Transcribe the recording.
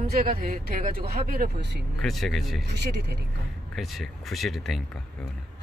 문제가 돼가지고 합의를 볼 수 있는. 그렇지, 그렇지. 구실이 되니까. 그렇지. 구실이 되니까 그거는.